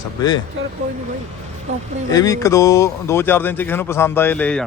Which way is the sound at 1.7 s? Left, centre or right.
Right.